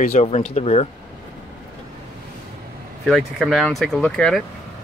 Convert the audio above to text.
Over into the rear. If you'd like to come down and take a look at it,